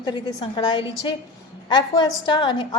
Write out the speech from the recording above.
રીતે સંકળાયેલી છે. એફઓએસ્ટા અને.